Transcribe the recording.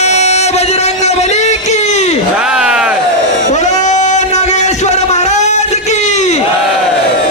बजरंग बली की जय. बोलो नागेश्वर महाराज की.